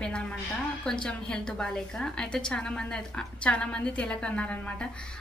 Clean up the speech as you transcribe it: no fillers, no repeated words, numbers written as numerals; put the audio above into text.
అనమాట, కొంచెం హెల్త్ బాగాలేక. అయితే చాలా మంది తెలియక అన్నారనమాట.